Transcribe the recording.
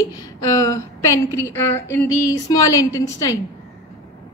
the pancreas, in the small intestine.